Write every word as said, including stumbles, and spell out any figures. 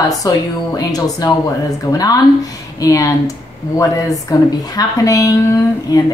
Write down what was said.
So you angels know what is going on and what is gonna be happening and